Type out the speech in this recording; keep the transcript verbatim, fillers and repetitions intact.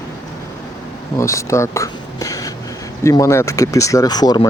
Ось так. І монетки після реформи.